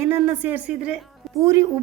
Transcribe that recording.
ಏನನ್ನು ಸೇರಿಸಿದರೆ ಪೂರಿ.